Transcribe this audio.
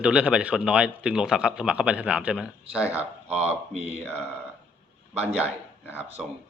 ตัวเลือกให้ประชาชนน้อยจึงลงสมัครเข้าไปในสนามใช่ไหม ใช่ครับ พอมี บ้านใหญ่นะครับ ส่ง